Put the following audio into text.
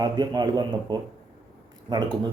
ആദ്യം ആൾ വന്നപ്പോൾ നടക്കുന്നത്.